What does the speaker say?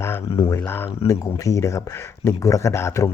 ล่างหน่วยล่าง 1 คงที่นะครับ 1 กรกฎาคมตรง